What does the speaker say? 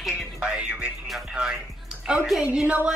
Why are you wasting your time? Okay, you know what?